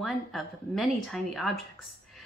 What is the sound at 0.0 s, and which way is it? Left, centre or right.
A woman's voice, centre.